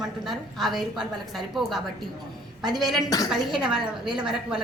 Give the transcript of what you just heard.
అంటున్నారు. ఆ 1000 రూపాయలు వాళ్ళకి సరిపోవు కాబట్టి 10,000 నుంచి 15,000 వరకు వాళ్ళ.